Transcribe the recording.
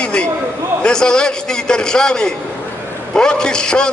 Незалежній державі поки що.